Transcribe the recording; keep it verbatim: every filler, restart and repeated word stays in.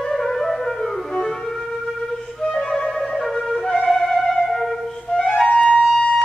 (no speech)